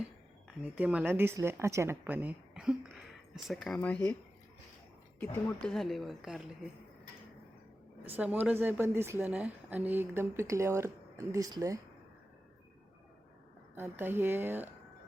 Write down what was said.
आणि ते मला दिसले अचानकपणे. असं काम आहे. किती मोठं झाले बघ कारलं हे. समोरच आहे पण दिसलं नाही आणि एकदम पिकल्यावर दिसलंय. आता हे.